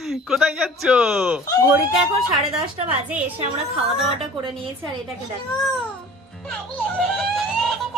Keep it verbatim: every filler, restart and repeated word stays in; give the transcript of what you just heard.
কোথায় যাচ্ছ? ঘড়িতে এখন সাড়ে দশটা বাজে, এসে আমরা খাওয়া দাওয়াটা করে নিয়েছি। আর এটাকে দেখো।